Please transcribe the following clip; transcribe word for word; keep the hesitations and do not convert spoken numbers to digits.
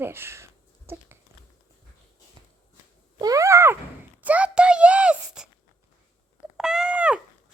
Wiesz, tak. A, co to jest? A!